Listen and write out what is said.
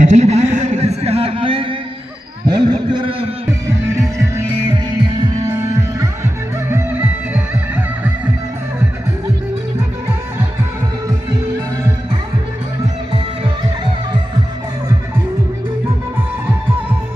चलिए बाहर हो जाइए। जिसके हाथ में बॉल रुकती और।